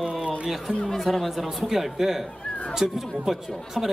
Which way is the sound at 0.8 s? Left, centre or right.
Centre.